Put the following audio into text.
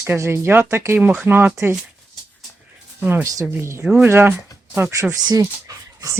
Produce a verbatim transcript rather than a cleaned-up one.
Каже, я такий мохнатий. Ну, ось тобі Юля. Так що всі.